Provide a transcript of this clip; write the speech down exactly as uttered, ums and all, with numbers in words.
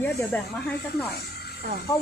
เยอะเดี๋ยวแบ่งมาให้สักหน่อย เพราะ